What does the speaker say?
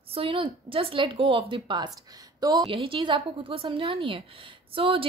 So just let go of the past. तो यही चीज़ आपको खुद को समझानी है। सो।